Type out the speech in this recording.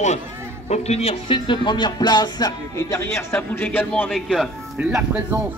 Obtenir cette première place. Et derrière, ça bouge également avec la présence.